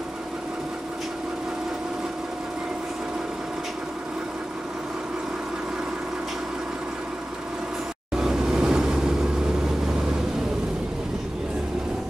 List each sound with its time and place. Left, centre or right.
8.2 s vehicle: centre